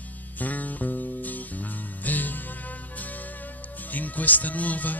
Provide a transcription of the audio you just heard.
E in questa nuova.